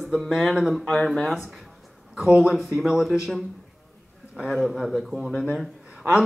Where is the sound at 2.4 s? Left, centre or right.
Centre.